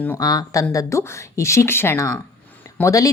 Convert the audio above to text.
ತಂದದ್ದು ಈ ಶಿಕ್ಷಣ. ಮೊದಲಿ.